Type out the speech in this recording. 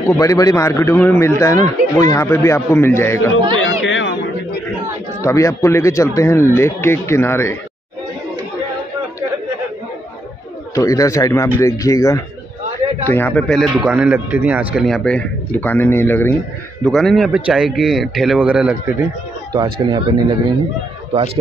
आपको बड़ी बड़ी मार्केटों में मिलता है ना, वो यहाँ पे भी आपको मिल जाएगा। तो अभी आपको लेके चलते हैं लेक के किनारे। तो इधर साइड में आप देखिएगा तो यहाँ पे पहले दुकानें लगती थी, आजकल यहाँ पे दुकानें नहीं लग रही हैं। दुकानें नहीं, यहाँ पे चाय के ठेले वगैरह लगते थे, तो आजकल यहाँ पे नहीं लग रही हैं। तो आजकल।